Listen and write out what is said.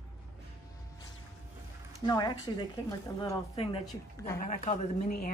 No, actually they came with a little thing that I call it the mini.